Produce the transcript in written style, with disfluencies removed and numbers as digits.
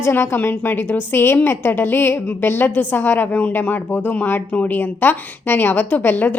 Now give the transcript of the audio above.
ಜನ ಕಮೆಂಟ್ ಮಾಡಿದರು, ಸೇಮ್ ಮೆಥಡಲ್ಲಿ ಬೆಲ್ಲದ್ದು ಸಹ ರವೆ ಉಂಡೆ ಮಾಡ್ಬೋದು, ಮಾಡಿ ನೋಡಿ ಅಂತ. ನಾನು ಯಾವತ್ತೂ ಬೆಲ್ಲದ.